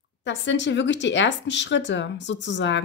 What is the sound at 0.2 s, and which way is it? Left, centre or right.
Speech, left.